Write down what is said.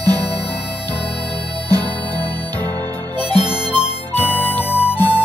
(no speech)